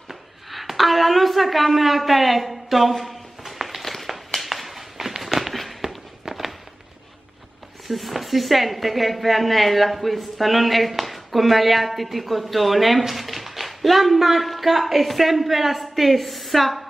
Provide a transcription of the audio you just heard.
Alla nostra camera da letto. Si sente che è flanella questa, non è come le altre di cotone. La marca è sempre la stessa.